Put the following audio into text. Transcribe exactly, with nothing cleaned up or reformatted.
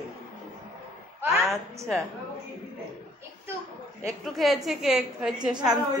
আচ্ছা, একটু খেয়েছে কেক, হয়েছে শান্তি।